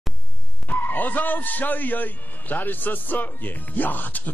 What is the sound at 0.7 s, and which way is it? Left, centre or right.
A man's voice, left.